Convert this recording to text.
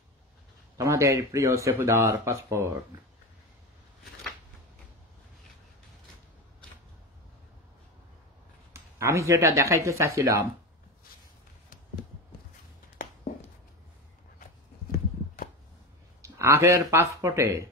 তোমাদের প্রিয় সেফুদার পাসপোর্ট। আমি যেটা দেখাইতে চাইছিলাম, আগের পাসপোর্টে।